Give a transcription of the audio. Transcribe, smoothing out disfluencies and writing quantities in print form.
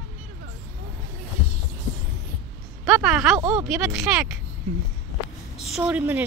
Papa, hou op, je bent gek. Sorry meneer.